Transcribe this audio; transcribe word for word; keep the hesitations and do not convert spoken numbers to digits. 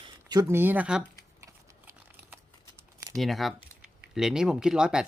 ชุดนี้นะครับ นี่นะครับ เหรียญนี้ผมคิด